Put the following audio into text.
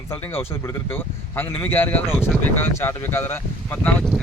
Consulting ಔಷಧ ಬಿಡ್ತಿರ್ತೇವೆ. ಹಂಗೆ ನಿಮಗೆ ಯಾರಿಗಾದ್ರೂ ಔಷಧ ಬೇಕಾದ್ರೆ, ಚಾಟ್ ಬೇಕಾದ್ರೆ ಮತ್ತು ನಾವು.